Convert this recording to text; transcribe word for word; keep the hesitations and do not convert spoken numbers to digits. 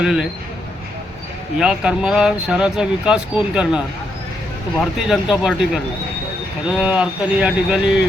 झालेलं आहे. या करमाळा शहराचा विकास कोण करणार? तर भारतीय जनता पार्टी करणार. खरं अर्थाने या ठिकाणी.